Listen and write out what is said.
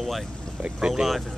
Way. Okay, good deal. Pro-life is.